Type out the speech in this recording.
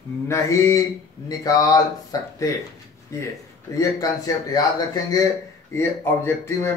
नहीं निकाल सकते। ये कंसेप्ट याद रखेंगे, ये ऑब्जेक्टिव में।